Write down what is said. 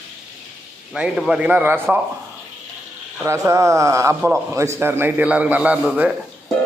Night பார்த்தீங்கன்னா ரசம் அப்பளம் வச்சுட்டார். நைட்டு எல்லாருக்கும் நல்லா இருந்தது.